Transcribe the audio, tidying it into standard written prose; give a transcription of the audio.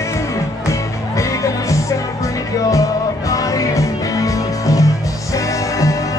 We're gonna celebrate your body with you.